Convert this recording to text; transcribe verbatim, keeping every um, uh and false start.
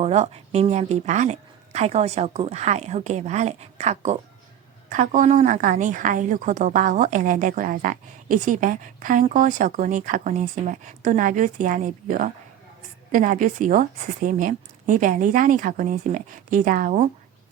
တော့မေးမြန်းပေးပါလေ。介護職はいဟုတ်ကဲ့ပါလေ。過去過去の中に入る言葉を選んでください。いち番看護職に確認します。သူနာပြုဆီကနေပြီးတော့သူနာပြုဆီကိုစစ်ဆေးမယ်။に番リーダーに確認します。လီဒါကို。